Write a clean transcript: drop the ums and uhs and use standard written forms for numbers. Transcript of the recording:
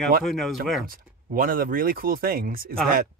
Up who knows where. One of the really cool things is that